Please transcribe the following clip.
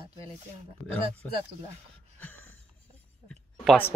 Tlele, ja, za tudi lahko. Pas.